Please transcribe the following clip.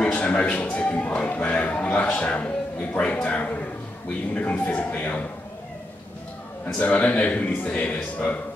Reach an emotional tipping point where we lash out, we break down, we even become physically ill. And so I don't know who needs to hear this, but